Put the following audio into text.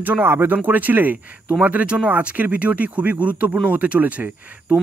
জন্য আবেদন করেছিলে, তোমাদের জন্য আজকের ভিডিওটি খুবই গুরুত্বপূর্ণ হতে চলেছে।